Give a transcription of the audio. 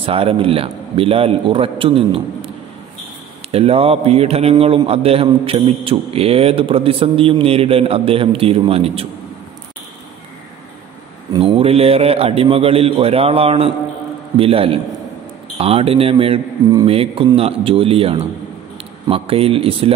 സാരമില്ല. ബിലാൽ ഉറച്ചുനിന്നു. എല്ലാ പീഡനങ്ങളും അദ്ദേഹം ക്ഷമിച്ചു. ഏത് പ്രതിസന്ധിയും നേരിടാൻ അദ്ദേഹം തീരുമാനിച്ചു. 100-ലേറെ അടിമകളിൽ ഒരാളാണ് ബിലാൽ. ആടിനെ മേയ്ക്കുന്ന ജോലിയാണ്. മക്കയിൽ ഇസ്ലാം.